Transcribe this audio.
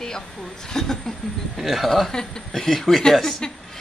Of food. Yeah. Yes.